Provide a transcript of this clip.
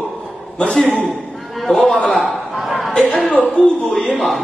မရှိဘူး။သဘောပါသလား။အေးအဲ့လိုကုသိုလ်ရေးမှာ။